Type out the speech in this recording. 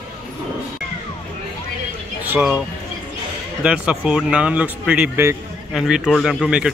So that's the food. Naan looks pretty big and we told them to make it.